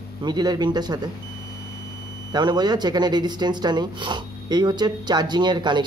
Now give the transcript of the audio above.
মিডিলের পিনটার সাথে। তার মানে বোঝা যাচ্ছে এখানে রেজিস্ট্যান্সটা নেই। এই হচ্ছে চার্জিংয়ের কানেকশন।